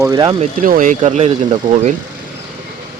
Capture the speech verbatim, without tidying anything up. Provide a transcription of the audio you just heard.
கோவிலாக எத்தனையோ ஏக்கரில் இருக்குது இந்த கோவில்.